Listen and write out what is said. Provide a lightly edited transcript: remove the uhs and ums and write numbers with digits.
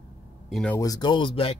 You know, which goes back